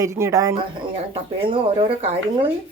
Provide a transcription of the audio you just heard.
അരിഞ്ഞിടാൻ. ഞാൻ ടപ്പേന്ന് ഓരോരോ കാര്യങ്ങൾ.